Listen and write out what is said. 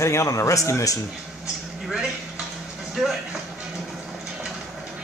Heading out on a rescue mission. You ready? Let's do it.